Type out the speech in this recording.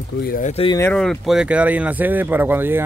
Incluida. Este dinero puede quedar ahí en la sede para cuando lleguen.